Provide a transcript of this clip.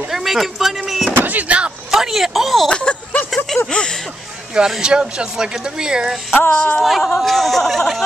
They're making fun of me. She's not funny at all. You got a joke, just look in the mirror. She's like...